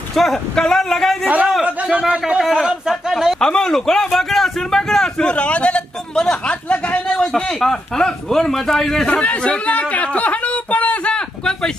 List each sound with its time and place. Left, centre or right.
0.1 s speech: centre
1.2 s a man's voice: right; by 3.3 s centre
3.3 s speech: centre
5.2 s a man's voice: left; by 9.0 s centre
9.0 s a man's voice: left